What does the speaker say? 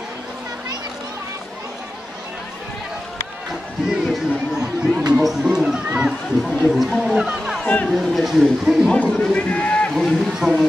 De derde plek was de winnaar van Devil's Marble. Op de derde plek 213, dat was een vriend van.